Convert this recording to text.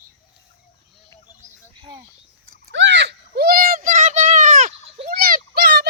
হ্যাঁ। ওরে বাবা, ওরে বাবা।